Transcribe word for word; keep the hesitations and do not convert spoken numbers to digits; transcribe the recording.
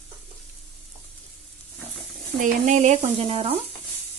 இந்த எண்ணெயிலே கொஞ்ச நேரம்.